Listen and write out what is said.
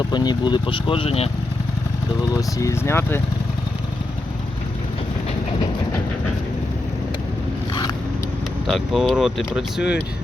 По ній були пошкодження, довелося її зняти. Так, повороти працюють.